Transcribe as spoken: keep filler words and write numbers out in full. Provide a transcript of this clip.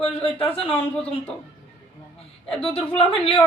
হইতাছে না অন পর্যন্ত। এ দুধের ফুলা ফেনলি।